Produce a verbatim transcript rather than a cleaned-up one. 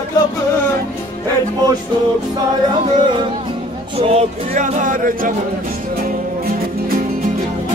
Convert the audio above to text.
Kapı hep boşlukta yanı, çok yanar canım işte.